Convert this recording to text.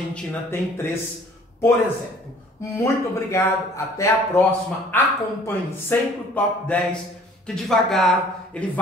Argentina tem 3, por exemplo. Muito obrigado, até a próxima. Acompanhe sempre o Top 10, que devagar ele vai.